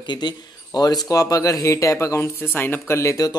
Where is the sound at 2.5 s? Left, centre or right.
Left.